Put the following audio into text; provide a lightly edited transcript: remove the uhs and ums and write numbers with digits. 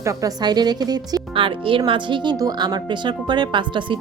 টকটা সাইডে রেখে দিচ্ছি। আর এর মাঝেই কিন্তু আমার প্রেসার কুকারে 5টা সিটি।